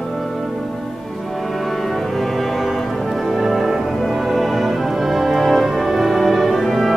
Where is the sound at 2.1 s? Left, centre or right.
Centre.